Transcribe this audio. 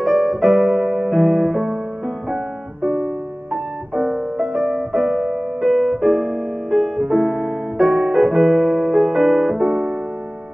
(no speech)